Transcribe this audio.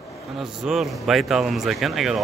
Mana zo'r baytalimiz ekan, agar.